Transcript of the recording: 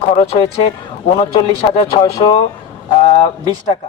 খরচ হয়েছে 39,620 টাকা।